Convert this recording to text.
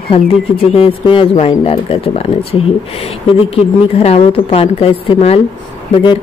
हल्दी की जगह इसमें अजवाइन डालकर चबाना चाहिए। यदि किडनी खराब हो तो पान का इस्तेमाल बगैर।